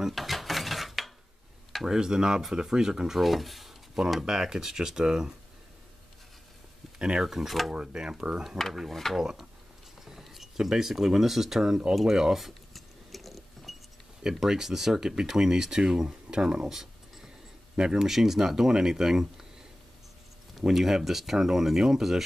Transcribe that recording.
Where here's the knob for the freezer control, but on the back it's just an air control or a damper, whatever you want to call it. So basically when this is turned all the way off, it breaks the circuit between these two terminals. Now if your machine's not doing anything, when you have this turned on in the on position,